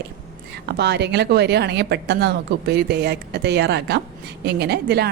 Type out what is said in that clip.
അപ്പോൾ ആരെങ്കിലുമൊക്കെ വരികയാണെങ്കിൽ പെട്ടെന്ന് നമുക്ക് ഉപ്പേരി തയ്യാറാക്കാം. ഇങ്ങനെ ഇതിലാണ്.